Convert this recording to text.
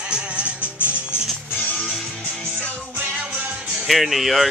Here in New York.